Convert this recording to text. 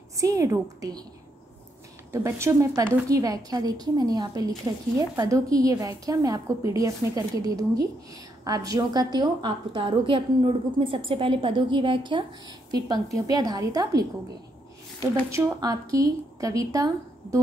से रोकते हैं। तो बच्चों, मैं पदों की व्याख्या देखिए मैंने यहाँ पे लिख रखी है। पदों की ये व्याख्या मैं आपको PDF में करके दे दूँगी। आप ज्यों का त्यों आप उतारोगे अपनी नोटबुक में सबसे पहले पदों की व्याख्या, फिर पंक्तियों पे आधारित आप लिखोगे। तो बच्चों, आपकी कविता दो।